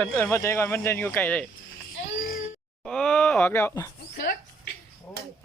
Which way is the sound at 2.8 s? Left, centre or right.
Centre.